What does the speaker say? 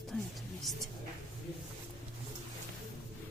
Встанет вместе.